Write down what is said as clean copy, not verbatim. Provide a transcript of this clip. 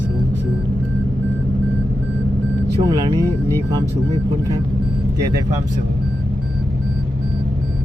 สูงสูง ช่วงหลังนี้มีความสูงไม่พ้นครับ เจอแต่ความสูง